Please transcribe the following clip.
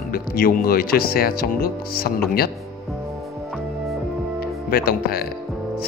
Được nhiều người chơi xe trong nước săn lùng nhất. Về tổng thể,